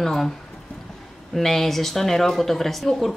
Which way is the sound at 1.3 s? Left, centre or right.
Centre.